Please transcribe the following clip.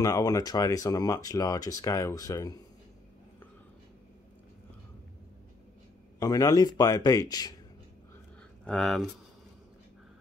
I want to try this on a much larger scale soon. I mean, I live by a beach.